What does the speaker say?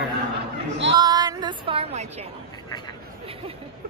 On this Farm Life channel.